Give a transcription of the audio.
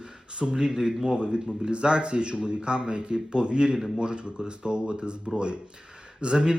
Сумлінної відмови від мобілізації чоловіками, які по вірі не можуть використовувати зброю. Замінити